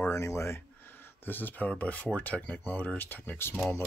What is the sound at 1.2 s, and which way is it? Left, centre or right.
Speech, left.